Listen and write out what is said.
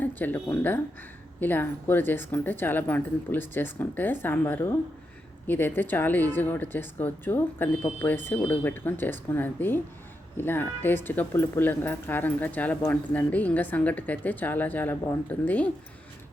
చెల్లకుండా ఇలా కూర చేసుకుంటే చాలా బాగుంటుంది. పులుసు చేసుకుంటే సాంబారు ఇదైతే చాలా ఈజీగా కూడా చేసుకోవచ్చు. కందిపప్పు వేసి ఉడకబెట్టుకొని చేసుకున్నది ఇలా టేస్ట్గా పుల్ల పుల్లంగా కారంగా చాలా బాగుంటుందండి. ఇంకా సంగటికైతే చాలా చాలా బాగుంటుంది.